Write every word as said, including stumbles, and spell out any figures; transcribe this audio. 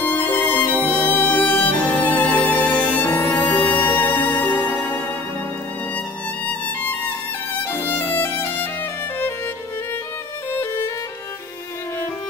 (no speech)